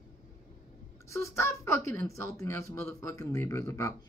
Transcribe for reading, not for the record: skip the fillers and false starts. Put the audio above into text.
So stop fucking insulting us motherfucking Libras about,